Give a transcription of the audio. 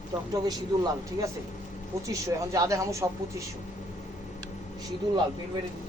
টকটকে সিঁদুর লাল, ঠিক আছে? 2500। এখন যা দেখামো সব 2500। সিঁদুর লাল, বেলভেটের।